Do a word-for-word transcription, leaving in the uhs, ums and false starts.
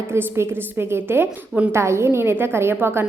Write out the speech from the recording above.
Crispy క్రిస్పీగా అయితే ఉంటాయి. నేనైతే కరివేపాకు.